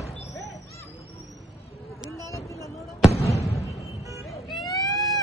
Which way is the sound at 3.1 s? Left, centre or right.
Left.